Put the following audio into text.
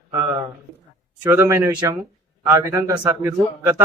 శోధమైన విషయము. ఆ విధంగా సార్ మీరు గత